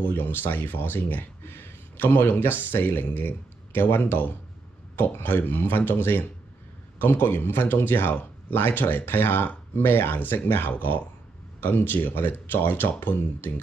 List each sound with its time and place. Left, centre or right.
0.0 s speech: left
10.7 s speech: left